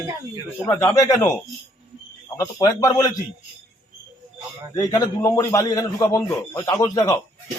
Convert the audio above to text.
তোমরা যাবে কেন? আমরা তো কয়েকবার বলেছি যে এখানে 2 নম্বরই বালি এখানে ঢুকা বন্ধ, ওই কাগজ দেখাও।